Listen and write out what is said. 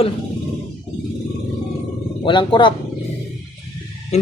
Walang kurap.